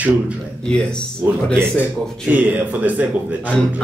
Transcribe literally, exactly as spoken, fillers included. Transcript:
Children. Will Yes, for the get. sake of children. Yeah, for the sake of the children.